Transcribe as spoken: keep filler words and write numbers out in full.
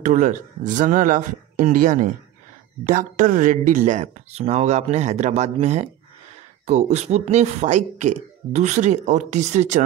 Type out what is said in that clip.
Controller general of India ने doctor Reddy lab, सुना होगा आपने, हैदराबाद में है, को स्पुतनिक फाइव के दूसरे और तीसरे चरण।